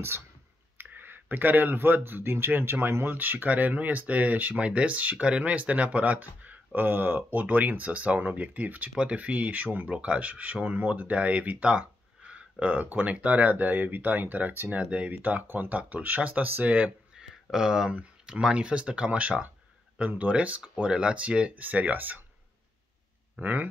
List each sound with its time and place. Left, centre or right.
0.7 s clicking: right
2.0 s speech: right
3.2 s speech: right
17.1 s a sound: centre
18.2 s speech: centre; by 22.2 s right
23.4 s speech: right